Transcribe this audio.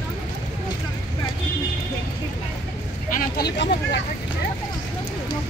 Anahtarlık ama.